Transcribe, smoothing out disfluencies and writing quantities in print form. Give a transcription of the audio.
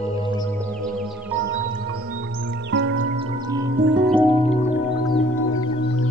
(no speech)